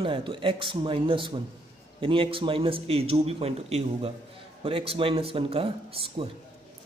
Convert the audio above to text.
आया तो x minus 1 यानी x minus ए जो भी पॉइंट ए होगा और x minus 1 का स्क्वायर।